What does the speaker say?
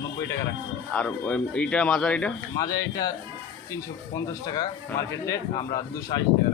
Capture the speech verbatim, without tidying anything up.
নব্বই টাকা রাখতে পারবো। আর ওই- এইটা মাজার, এটা? মাঝে এটা তিনশো পঞ্চাশ টাকা মার্কেট রেট, আমরা দুশো আশি টাকা।